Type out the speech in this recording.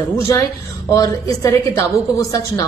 जरूर जाएं और इस तरह के दावों को वो सच ना।